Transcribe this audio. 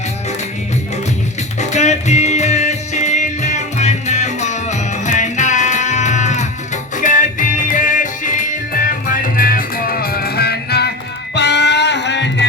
कधी येशील मनमोहना, कधी येशील मनमोहना, पाहण्या.